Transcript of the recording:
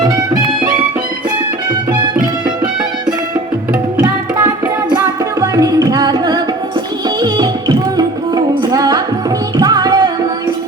दाताचं दातवण घ्या ग कुणी, कुंकू घ्या कुणी काळमणी.